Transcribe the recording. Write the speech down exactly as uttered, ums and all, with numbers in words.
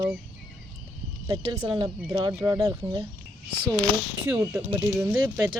Petals எல்லாம் நல்லா broad ப்ராடாக இருக்குங்க. So cute. But இது வந்து பெட்டல்.